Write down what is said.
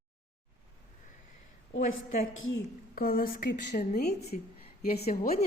Ось такі колоски пшениці я сьогодні.